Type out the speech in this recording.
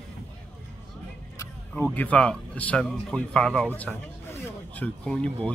I'll give that a 7.5 out of 10. So come on, you boys.